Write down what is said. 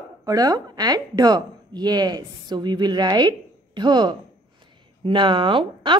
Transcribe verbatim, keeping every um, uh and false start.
D and D. Yes, so we will write D. Now